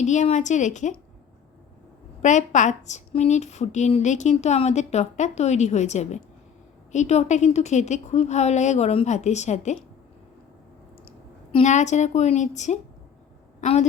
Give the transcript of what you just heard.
Medium আঁচে রেখে প্রায় 5 মিনিট ফুটিয়ে নিলে কিন্তু আমাদের টকটা তৈরি হয়ে যাবে। এই টকটা কিন্তু খেতে খুবই ভালো লাগে গরম ভাতের সাথে। নাড়াচাড়া করে নিচ্ছি। আমাদের।